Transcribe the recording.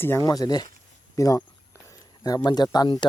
เสียงว่าสิเด้พี่น้อง นะครับมันจะตันจะ